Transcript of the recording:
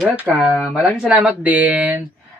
Welcome. Maraming salamat din.